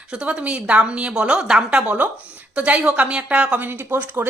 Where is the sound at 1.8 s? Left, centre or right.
Right.